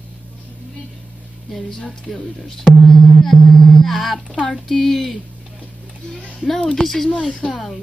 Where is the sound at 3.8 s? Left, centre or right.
Centre.